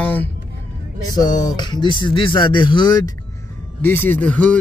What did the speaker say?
So these are the hood. This is the hood.